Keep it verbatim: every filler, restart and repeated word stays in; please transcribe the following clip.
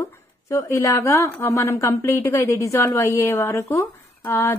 So ఇలాగా మనం complete గా ఇది డిజాల్వ్ అయ్యే వరకు.